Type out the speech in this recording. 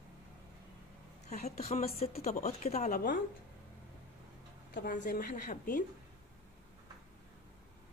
هحط 5 6 طبقات كده على بعض، طبعا زي ما إحنا حابين.